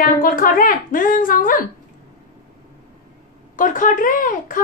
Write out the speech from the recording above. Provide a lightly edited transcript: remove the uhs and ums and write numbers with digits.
กฎข้อแรก หนึ่ง สอง สาม กฎข้อแรก